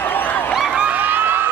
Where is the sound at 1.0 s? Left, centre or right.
Right.